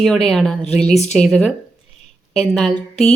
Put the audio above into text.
യോടെയാണ് release ചെയ്തത്. എന്നാൽ തീ